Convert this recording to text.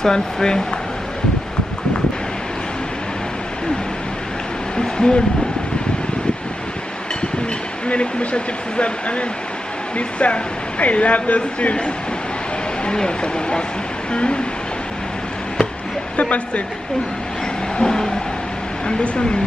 One free. It's good. Imenikumbusha chips za, I mean, Lisa. I love those chips. Hiyo za Mombasa. Pepper steak. And this one.